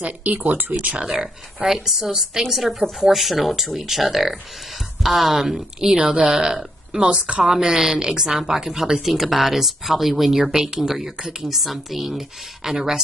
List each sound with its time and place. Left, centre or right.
0.0 s speech: right
1.0 s speech: centre
2.4 s a woman's voice: centre
5.9 s speech: right
6.3 s speech: right
7.4 s speech: right
9.1 s speech: centre